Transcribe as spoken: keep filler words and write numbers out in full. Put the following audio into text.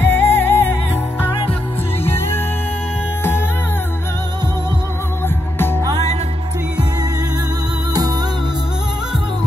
I look to you. I look to you.